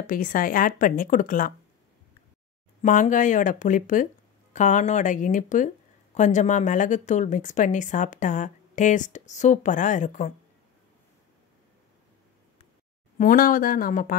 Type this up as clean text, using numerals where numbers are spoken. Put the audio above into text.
பீஸாக ஆட் பண்ணி கொடுக்கலாம். மாங்காயோட புளிப்பு, கார்னோட இனிப்பு, கொஞ்சமாக மிளகுத்தூள் மிக்ஸ் பண்ணி சாப்பிட்டா டேஸ்ட் சூப்பராக இருக்கும். மூணாவதாக நாம்.